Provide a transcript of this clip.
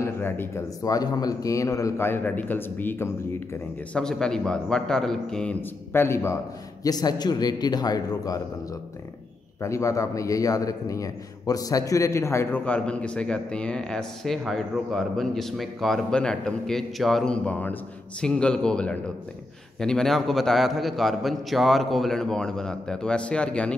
Radicals. तो आज हम अल्केन और अल्काइल रेडिकल्स भी कंप्लीट करेंगे। सबसे पहली बात, what are alkanes? पहली बात, ये सैचुरेटेड हाइड्रोकार्बन्स होते हैं। पहली बात आपने ये याद रखनी है। और सैचुरेटेड हाइड्रोकार्बन किसे कहते हैं? ऐसे हाइड्रोकार्बन जिसमें कार्बन एटम के चारों bonds single covalent होते हैं। यानी मैंने आपको बताया था कि कार्बन चार कोवलेंट बॉन्ड बनाता है, तो ऐसे ऑर्गेनिक।